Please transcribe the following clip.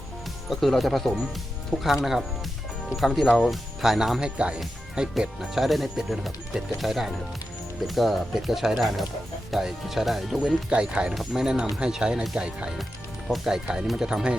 ก็คือเราจะผสมทุกครั้งนะครับ ทุกครั้งที่เราถ่ายน้ำให้ไก่ให้เป็ดนะใช้ได้ในเป็ดด้วยนะครับ เป็ดก็ใช้ได้นะครับ เป็ดก็ใช้ได้นะครับ ไก่ก็ใช้ได้ยกเว้นไก่ไข่นะครับ ไม่แนะนำให้ใช้ในไก่ไข่นะเพราะไก่ไข่นี่มันจะทำให้